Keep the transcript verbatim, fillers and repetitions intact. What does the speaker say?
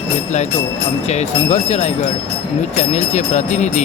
घेतला आहे तो आमचे संघर्ष रायगड न्यूज चॅनेलचे प्रतिनिधी.